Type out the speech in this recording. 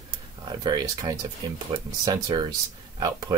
Various kinds of input and sensors, output.